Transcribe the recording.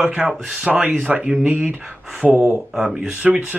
Work out the size that you need for your sewage system.